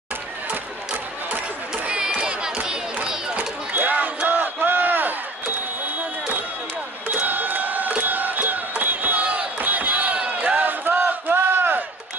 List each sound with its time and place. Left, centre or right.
1.9 s crowd: centre
3.7 s crowd: right
5.9 s a sound: right
7.1 s crowd: right